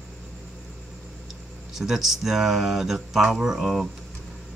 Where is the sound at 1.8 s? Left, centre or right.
Centre.